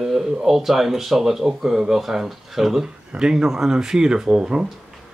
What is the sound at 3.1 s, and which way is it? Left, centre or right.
Speech, centre.